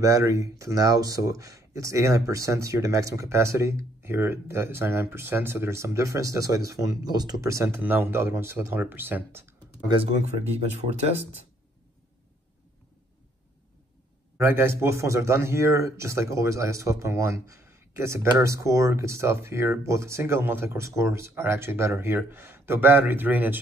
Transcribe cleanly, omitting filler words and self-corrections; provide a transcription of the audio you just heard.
Battery till now, so it's 89% here, the maximum capacity. Here it's 99%, so there's some difference. That's why this phone lost 2% and now the other one's still at 100%. Now guys, going for a Geekbench 4 test. Alright guys, both phones are done here. Just like always, iOS 12.1 gets a better score, good stuff here. Both single and multi-core scores are actually better here. The battery drainage